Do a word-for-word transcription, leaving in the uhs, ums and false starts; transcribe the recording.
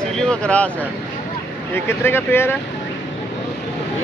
सीलियों का क्रास है। ये कितने का पेयर है?